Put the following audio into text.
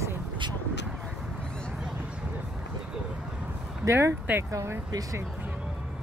There, take away fish and.